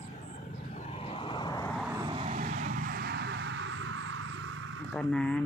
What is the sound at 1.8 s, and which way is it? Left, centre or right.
Vehicle, centre.